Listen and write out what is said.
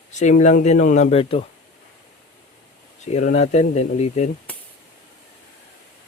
Same lang din ng number 2. Zero natin, then ulitin.